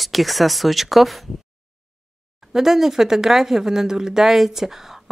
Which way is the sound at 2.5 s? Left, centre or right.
Centre.